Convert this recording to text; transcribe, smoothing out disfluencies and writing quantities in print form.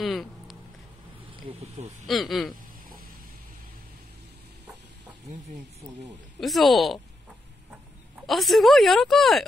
うん。うんうん。全然いきそうで、俺。嘘。あ、すごい柔らかい。